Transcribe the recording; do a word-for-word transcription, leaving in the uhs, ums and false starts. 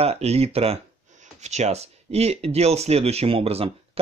литра в час. И делал следующим образом.